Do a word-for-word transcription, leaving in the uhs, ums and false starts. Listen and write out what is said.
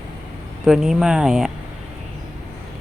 ตัวนี้ไม่อะ